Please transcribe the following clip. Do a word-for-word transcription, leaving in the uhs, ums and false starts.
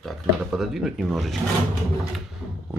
Так, надо пододвинуть немножечко. У